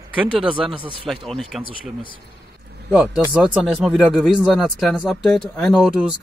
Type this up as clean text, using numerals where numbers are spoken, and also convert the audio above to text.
Könnte das sein, dass das vielleicht auch nicht ganz so schlimm ist. Ja, das soll es dann erstmal wieder gewesen sein als kleines Update. Ein Auto ist